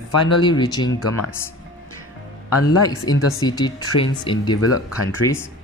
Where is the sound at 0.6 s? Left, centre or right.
Centre.